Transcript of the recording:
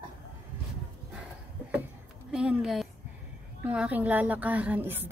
Ayan guys. Yung aking lalakaran is